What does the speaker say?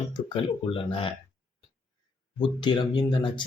வாய்ப்புகள் உள்ளன. உத்திரம். இந்த